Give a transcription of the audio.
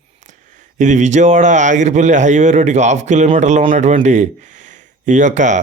ఇది విజయవాడ ఆగిరిపల్లి హైవే రోడ్డుకి హాఫ్ కిలోమీటర్లో ఉన్నటువంటి ఈ యొక్క